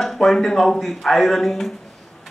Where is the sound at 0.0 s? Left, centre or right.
Centre.